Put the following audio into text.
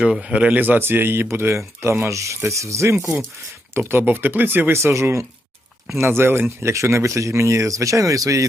Реалізація її буде там аж десь взимку, тобто або в теплиці висажу на зелень, якщо не вистачить мені звичайної своєї.